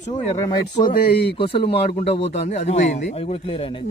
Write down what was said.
ఎర్ర మైట్స్. పోతే ఈ కొసలు మాడుకుంటా పోతుంది, అది పోయింది. అవి కూడా క్లియర్ అయినాయి.